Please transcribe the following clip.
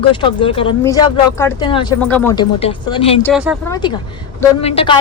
गोष्ट ऑब्झर्व करा, मी ज्या ब्लॉग काढते ना असे मग मोठे मोठे असतात आणि ह्यांचे कसं असतात माहिती का, 2 मिनिटं.